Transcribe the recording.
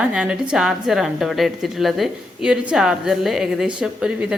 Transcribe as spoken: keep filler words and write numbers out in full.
ഞാനൊരു ചാർജറാണ് ഇവിടെ എടുത്തിട്ടുള്ളത്. ഈ ഒരു ചാർജറിൽ ഏകദേശം ഒരുവിധ